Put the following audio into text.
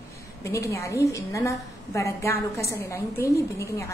بنجني عليه في ان أنا برجع له كسل العين تاني، بنجني.